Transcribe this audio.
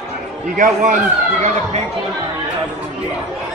You got one. You got a pink one.